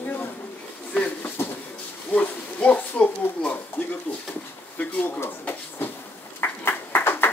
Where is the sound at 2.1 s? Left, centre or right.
Left.